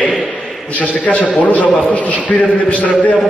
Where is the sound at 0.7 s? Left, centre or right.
Left.